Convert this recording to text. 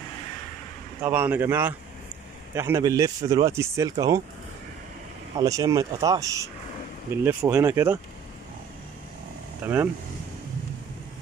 طبعا يا جماعة إحنا بنلف دلوقتي السلك اهو علشان ما يتقطعش، بنلفه هنا كده، تمام.